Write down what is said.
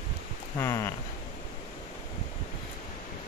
うん。